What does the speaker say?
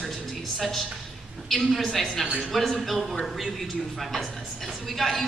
Uncertainty, such imprecise numbers. What does a billboard really do for my business? And so we got